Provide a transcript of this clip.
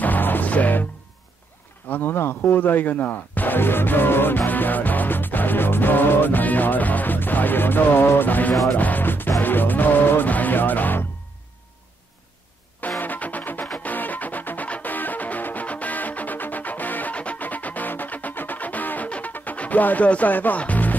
せ。あのな、邦題がな、太陽のなんやら、太陽のなんやら、太陽のなんやら、太陽のなんやら。 One, two, three, four。